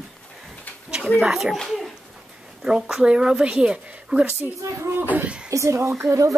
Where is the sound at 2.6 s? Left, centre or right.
Centre.